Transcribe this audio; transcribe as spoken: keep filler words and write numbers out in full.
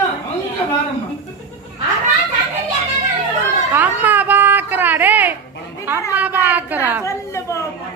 அம்மா பாக்குறாடே, அம்மா பாக்குறா.